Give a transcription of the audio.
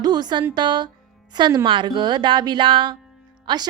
संत सन्मार्ग दाविला. अशा.